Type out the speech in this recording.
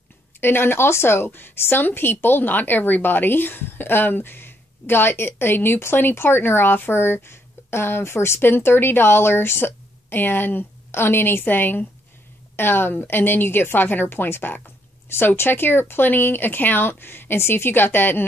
And also, some people, not everybody, got a new Plenti partner offer for spend $30 and on anything, and then you get 500 points back. So check your Plenti account and see if you got that. And